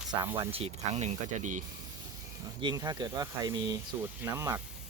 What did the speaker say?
3 วันฉีดครั้งหนึ่งก็จะดี ยิ่งถ้าเกิดว่าใครมีสูตรน้ำหมัก